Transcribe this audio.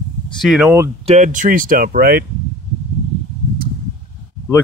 See an old dead tree stump, right?